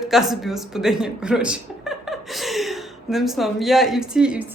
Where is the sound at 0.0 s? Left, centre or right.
Centre.